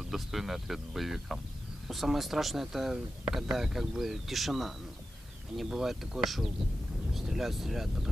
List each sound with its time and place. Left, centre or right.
0.1 s speech: centre